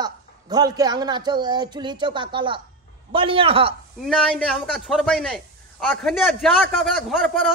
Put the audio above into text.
घर के अंगना चूल्ही चौका कल बढ़िया है। नहीं नहीं, हमका छोड़बै नहीं, अखने जा के ओकरा घर पर।